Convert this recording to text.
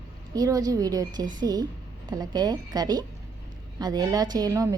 ఈరోజు వీడియో వచ్చేసి తలకాయ కర్రీ. అది ఎలా చేయాలో.